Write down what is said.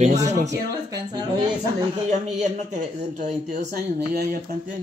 No quiero descansar. Oye, eso le dije yo a mi yerno que dentro de 22 años me iba yo al panteón.